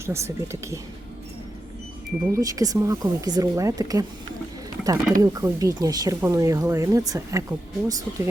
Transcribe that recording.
Можна собі такі булочки з маком, якісь рулетики. Так, тарілка обідня з червоної глини, це екопосуд.